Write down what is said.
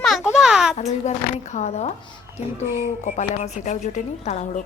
আর রবিবার মানে খাওয়া দাওয়া, কিন্তু কপালে আমার সেটাও জোটেনি, তাড়াহুড়ো।